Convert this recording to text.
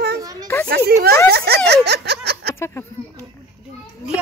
Kasih, kasih. Apa kamu?